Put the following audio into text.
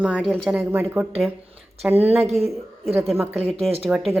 ಮಾಡಿ ಎಲ್ಲ ಚೆನ್ನಾಗಿ ಮಾಡಿ ಕೊಟ್ಟರೆ ಚೆನ್ನಾಗಿ ಇರುತ್ತೆ ಮಕ್ಕಳಿಗೆ ಟೇಸ್ಟ್, ಹೊಟ್ಟೆಗೆ.